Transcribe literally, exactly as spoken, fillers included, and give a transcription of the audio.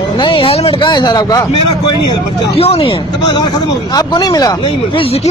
नहीं, हेलमेट कहाँ है सर आपका? मेरा कोई नहीं हेलमेट। क्यों नहीं है? तो बाजार खत्म हो गई। आपको नहीं मिला? नहीं मिला। फिर।